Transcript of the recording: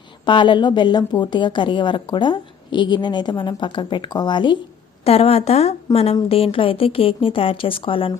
పాలల్లో బెల్లం పూర్తిగా కరిగే వరకు కూడా ఈ గిన్నెనైతే మనం పక్కకు పెట్టుకోవాలి. తర్వాత మనం దేంట్లో అయితే కేక్ని తయారు చేసుకోవాలను.